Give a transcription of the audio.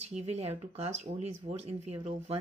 He will have to cast all his votes in favor of one.